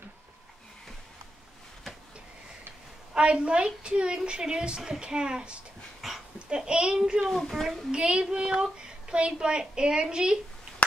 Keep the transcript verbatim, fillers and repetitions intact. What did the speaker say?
I'd like to introduce the cast. The angel Gabriel, played by Angie.